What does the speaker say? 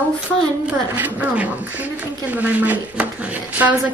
fun, but I don't know. I'm kind of thinking that I might return it. But I was like,